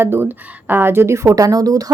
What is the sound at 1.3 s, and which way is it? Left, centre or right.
Speech, right.